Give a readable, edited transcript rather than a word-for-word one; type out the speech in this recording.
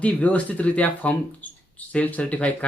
अगदी व्यवस्थितरित्या form self certify.